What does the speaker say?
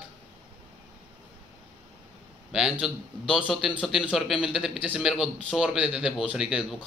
बहन जो 200 300 300 रुपये मिलते थे, पीछे से मेरे को 100 रुपये देते थे भोसड़ी के। वो।